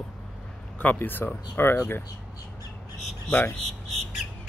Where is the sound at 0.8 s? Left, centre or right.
Left.